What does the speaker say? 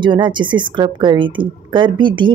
जो ना अच्छे से स्क्रब कर रही थी, कर भी दी।